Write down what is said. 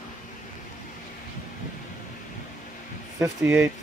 58.